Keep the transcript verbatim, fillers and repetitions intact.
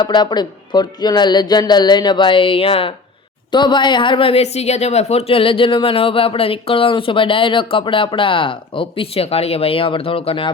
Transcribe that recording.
આપણે આપણી Fortuner Legender લઈને ભાઈ અહીંયા. તો ભાઈ હાર ભાઈ બેસી ગયા છે ભાઈ ફોર્ચ્યુનર લેજેન્ડરમાં. હવે ભાઈ આપણે નીકળવાનું છે ભાઈ ડાયરેક્ટ આપણે આપણા ઓફિસ છે, કારણ કે ભાઈ અહીંયા આપણે થોડુંક અને.